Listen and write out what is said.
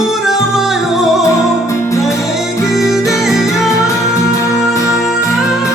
돌아와요 나의 그대여.